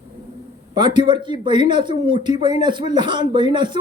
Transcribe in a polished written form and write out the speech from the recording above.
पाठीवरची बहीण असो, मोठी बहीण असो, लहान बहीण असो.